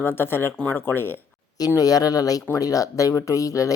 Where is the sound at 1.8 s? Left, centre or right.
Left.